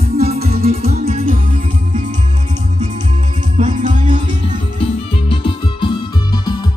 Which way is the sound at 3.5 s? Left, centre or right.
Right.